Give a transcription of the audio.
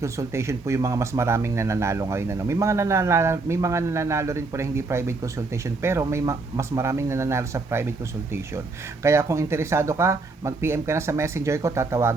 Consultation po yung mga mas maraming nananalo ngayon. Ano. May mga nananalo rin po na hindi private consultation, pero may mas maraming nananalo sa private consultation. Kaya kung interesado ka, mag-PM ka na sa Messenger ko, tatawagan.